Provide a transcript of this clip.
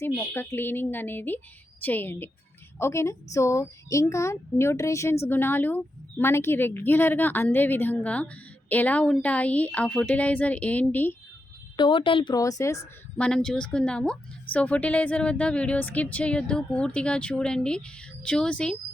మొక్క క్లీనింగ్ అనేది చేయండి. ఓకేనా? సో ఇంకా న్యూట్రిషన్స్ గుణాలు మనకి రెగ్యులర్గా అందే విధంగా ఎలా ఉంటాయి, ఆ ఫర్టిలైజర్ ఏంటి, టోటల్ ప్రాసెస్ మనం చూసుకుందాము. సో ఫర్టిలైజర్ వద్ద వీడియో స్కిప్ చేయొద్దు, పూర్తిగా చూడండి. చూసి.